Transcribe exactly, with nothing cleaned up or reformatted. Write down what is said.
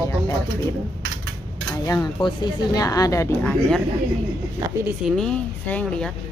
Ya, Ervin. Nah, yang posisinya ada di Anyer, tapi di sini saya ngelihat.